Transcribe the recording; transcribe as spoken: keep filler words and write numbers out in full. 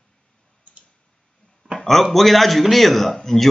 而我给大家举个例子，你就。